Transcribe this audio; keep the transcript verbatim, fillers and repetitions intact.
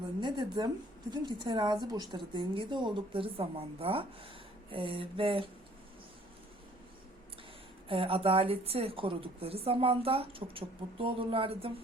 Ne dedim? Dedim ki terazi burçları dengede oldukları zamanda e, ve e, adaleti korudukları zamanda çok çok mutlu olurlar dedim.